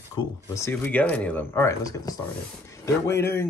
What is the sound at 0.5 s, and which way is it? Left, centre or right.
Speech, centre.